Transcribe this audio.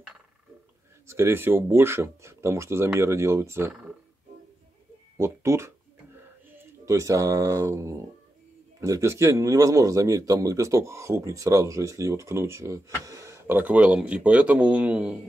Скорее всего, больше, потому что замеры делаются вот тут. То есть, на лепестке, ну, невозможно замерить, там лепесток хрупнет сразу же, если его ткнуть роквеллом. И поэтому